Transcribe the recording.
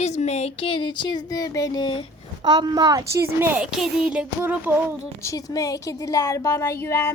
Çizme kedi çizdi beni. Ama çizme kediyle grup oldu. Çizme kediler bana güven.